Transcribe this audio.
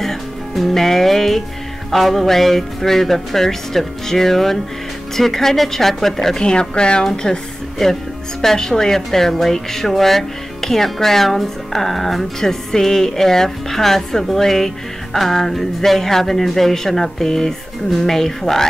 May all the way through the 1st of June to kind of check with their campground, especially if they're lakeshore campgrounds, to see if possibly they have an invasion of these mayflies.